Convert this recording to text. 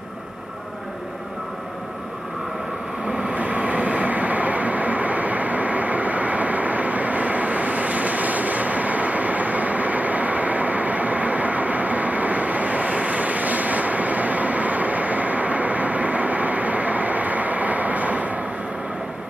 (no speech)